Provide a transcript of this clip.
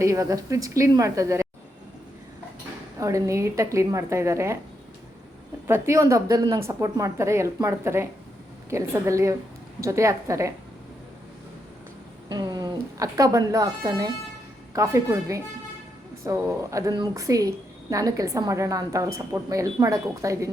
ಇವಾಗ fridge clean ಮಾಡ್ತಾಯಿದ್ದಾರೆ ನೋಡಿ, ನೀಟಾಗಿ ಕ್ಲೀನ್ ಮಾಡ್ತಾಯಿದ್ದಾರೆ. ಪ್ರತಿಯೊಂದು ಹಬ್ಬದಲ್ಲೂ ನಂಗೆ ಸಪೋರ್ಟ್ ಮಾಡ್ತಾರೆ, ಎಲ್ಪ್ ಮಾಡ್ತಾರೆ, ಕೆಲಸದಲ್ಲಿ ಜೊತೆ ಆಗ್ತಾರೆ. ಅಕ್ಕ ಬಂದಳು ಆಗ್ತಾನೆ, ಕಾಫಿ ಕುಡಿದ್ವಿ. ಸೊ ಅದನ್ನು ಮುಗಿಸಿ ನಾನು ಕೆಲಸ ಮಾಡೋಣ ಅಂತ ಅವ್ರಿಗೆ ಸಪೋರ್ಟ್, ಹೆಲ್ಪ್ ಮಾಡೋಕ್ಕೆ ಹೋಗ್ತಾಯಿದ್ದೀನಿ.